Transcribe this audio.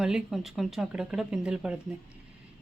మళ్ళీ కొంచెం కొంచెం అక్కడక్కడ పిందెలు పడుతున్నాయి.